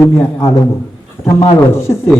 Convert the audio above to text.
မြတ်အားလုံးကို ပထမတော့ 80